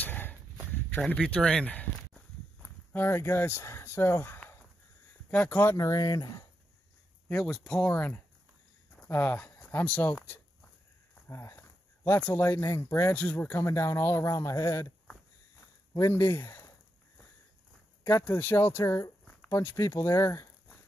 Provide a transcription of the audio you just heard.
Trying to beat the rain. All right, guys, so got caught in the rain. It was pouring. I'm soaked. Lots of lightning. Branches were coming down all around my head. Windy. Got to the shelter. Bunch of people there.